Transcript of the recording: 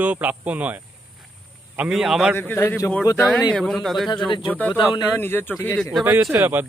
প্রাপ্য নয়। আমি আমার তাদের যোগ্যতাও নেই, এবং তাদের যোগ্যতাও নেই, নিজের চোখেই দেখতে ওটাই হচ্ছে ব্যাপার।